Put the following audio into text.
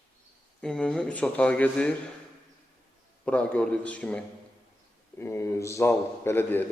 Ümumi 3 otaq gedir. Bura gördüyünüz kimi zal, belə deyək.